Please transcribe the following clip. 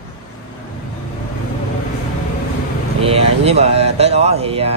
Thì nếu mà tới đó thì.